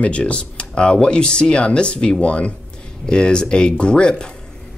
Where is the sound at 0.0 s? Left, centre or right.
Left.